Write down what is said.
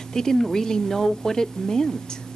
They didn't really know what it meant.